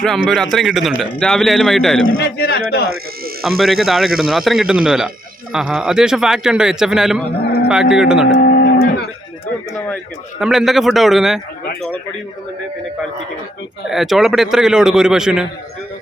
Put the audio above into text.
രൂപ 50 രൂപ അത്രയും കിട്ടുന്നുണ്ട്. രാവിലെ ആയാലും വൈകിട്ടായാലും 50 രൂപയ്ക്ക് താഴെ കിട്ടുന്നുണ്ട്. അത്രയും കിട്ടുന്നുണ്ട് വില. ആഹാ, അത്യാവശ്യം ഫാക്ട് ഉണ്ടോ? HFനായാലും ഫാക്ട് കിട്ടുന്നുണ്ട്. നമ്മൾ എന്തൊക്കെ ഫുഡാണ് കൊടുക്കുന്നത്? ചോളപ്പൊടി എത്ര കിലോ കൊടുക്കും ഒരു പശുവിന്?